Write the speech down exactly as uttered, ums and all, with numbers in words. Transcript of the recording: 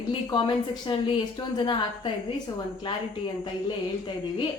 ಇಲ್ಲಿ comment section ಅಲ್ಲಿ ಎಷ್ಟೊಂದ್ ಜನ ಹಾಕ್ತಾ ಇದ್ರಿ. ಸೊ ಒಂದ್ ಕ್ಲಾರಿಟಿ ಅಂತ ಇಲ್ಲೇ ಹೇಳ್ತಾ ಇದೀವಿ.